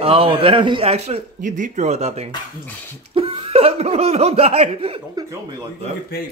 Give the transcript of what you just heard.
Oh, damn, he actually, you deep throated that thing. No, no, don't die. Don't kill me like that.